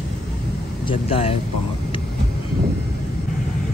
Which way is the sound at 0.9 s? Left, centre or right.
Centre.